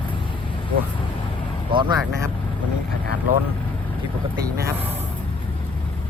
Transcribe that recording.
โอ้ ร้อนมากนะครับ วันนี้อากาศร้อนผิดปกตินะครับ